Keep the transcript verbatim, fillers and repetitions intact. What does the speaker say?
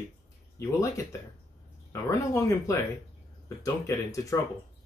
You will like it there. Now run along and play, but don't get into trouble.